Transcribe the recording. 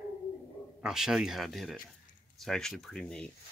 I'll show you how I did it. It's actually pretty neat.